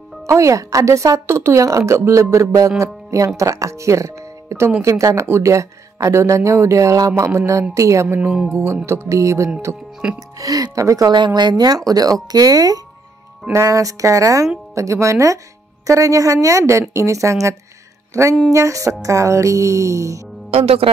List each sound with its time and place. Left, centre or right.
0.3 s a woman's voice: right
8.2 s speech: centre
8.8 s a woman's voice: right
11.1 s a woman's voice: right